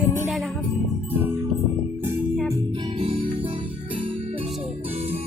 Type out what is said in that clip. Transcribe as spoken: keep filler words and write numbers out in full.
นี้ได้นะครับ ครับ โอเค